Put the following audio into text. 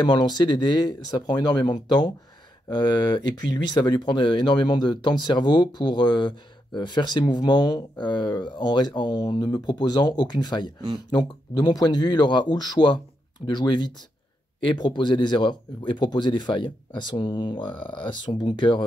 Lancer des dés, ça prend énormément de temps. Et puis lui, ça va lui prendre énormément de temps de cerveau pour faire ses mouvements en ne me proposant aucune faille. Donc, de mon point de vue, il aura ou le choix de jouer vite et proposer des erreurs, et proposer des failles à son bunker.